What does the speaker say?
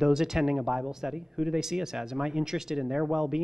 Those attending a Bible study, who do they see us as? Am I interested in their well-being?